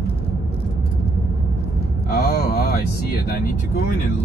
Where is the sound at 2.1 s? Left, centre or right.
Left.